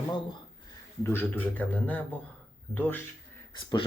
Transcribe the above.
Мало, дуже-дуже темне небо, дощ.